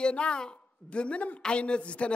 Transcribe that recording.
ና ብምንም ዓይነት።